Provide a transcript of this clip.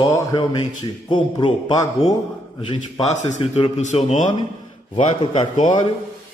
Só realmente comprou, pagou, a gente passa a escritura para o seu nome, vai para o cartório.